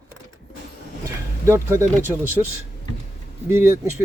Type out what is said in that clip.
4 kademe çalışır. 1.75.